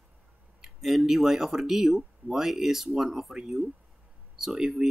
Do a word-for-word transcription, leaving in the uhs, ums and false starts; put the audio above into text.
And dy over du, y is one over u. So if we